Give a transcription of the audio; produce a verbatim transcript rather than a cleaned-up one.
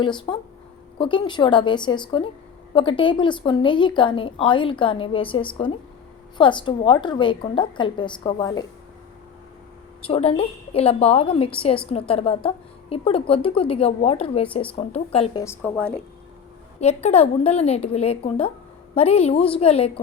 Spoon cooking soda వేసేసుకొని ఒక table spoon నెయ్యి కానీ ఆయిల్ కానీ వేసేసుకొని ఫస్ట్ వాటర్ వేయకుండా కలిపేసుకోవాలి. చూడండి, ఇలా బాగా మిక్స్ చేసుకున్న తర్వాత ఇప్పుడు కొద్ది కొద్దిగా వాటర్ వేసేసుకుంటూ కలిపేసుకోవాలి. ఎక్కడ ఉండలు నేటివి లేకుండా, మరీ లూజ్గా లేకుండా.